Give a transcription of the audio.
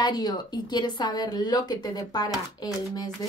Y quieres saber lo que te depara el mes de